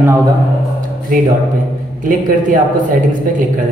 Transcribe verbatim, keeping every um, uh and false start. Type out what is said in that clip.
होगा three dot पे click करते ही आपको सेटिंग्स पे क्लिक कर।